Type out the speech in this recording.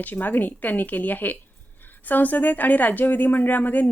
मागणी त्यांनी केली आहे. संसदेत आणि राज्य विधिमंडळामध्ये.